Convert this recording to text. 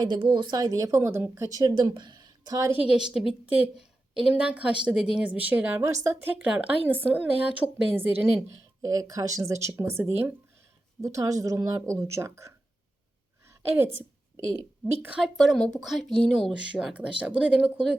Bu olsaydı yapamadım, kaçırdım, tarihi geçti, bitti, elimden kaçtı dediğiniz bir şeyler varsa tekrar aynısının veya çok benzerinin karşınıza çıkması diyeyim. Bu tarz durumlar olacak. Evet, bir kalp var ama bu kalp yeni oluşuyor arkadaşlar. Bu da demek oluyor.